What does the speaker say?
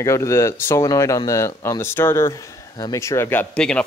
I go to the solenoid on the starter, make sure I've got big enough